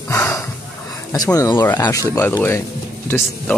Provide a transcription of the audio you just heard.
That's one of the Laura Ashley, by the way. Just